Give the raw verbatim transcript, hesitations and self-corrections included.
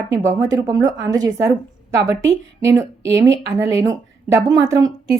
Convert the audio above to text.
వాటిని బహుమతి రూపంలో అందజేశారు. కాబట్టి నేను ఏమీ అనలేను. డబ్బు మాత్రం.